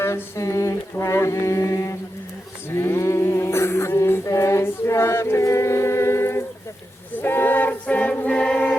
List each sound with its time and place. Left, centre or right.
0.0 s mantra: left
2.6 s a sound: left
7.2 s choir: left; by 8.7 s centre